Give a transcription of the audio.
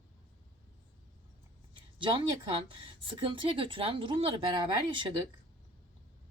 Can yakan, sıkıntıya götüren durumları beraber yaşadık.